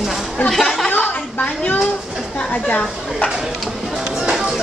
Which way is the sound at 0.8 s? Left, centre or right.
Left.